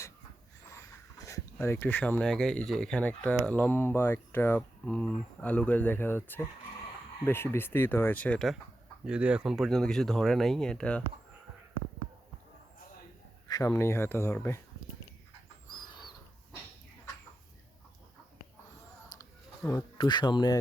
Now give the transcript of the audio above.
আর একটু সামনে আগে এই যে এখানে একটা লম্বা একটা আলু গাছ দেখা যাচ্ছে, বেশি বিস্তৃত হয়েছে এটা, যদিও এখন পর্যন্ত কিছু ধরে নাই, এটা সামনেই হয়তো ধরবে। একটু সামনে।